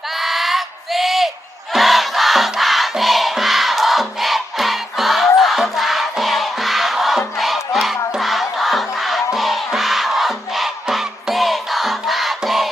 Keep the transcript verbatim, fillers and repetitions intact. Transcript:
สามสี่หนึ่งสองสามสี่ห้าหกเจ็ดแปดสองสองสามสี่ห้าหกเจ็ดแปดสามสองสามสี่ห้าหกเจ็ดแปดสี่สองสามสี่